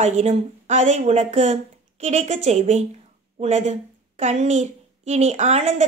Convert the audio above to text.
ஆயினும் அதை உனக்கு கிடைக்கச் செய்வேன். உனது கண்ணீர் இனி ஆனந்த.